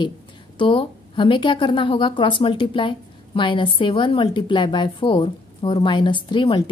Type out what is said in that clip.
तो हमें क्या करना होगा? Cross multiply, -7 multiply by 4 और -3।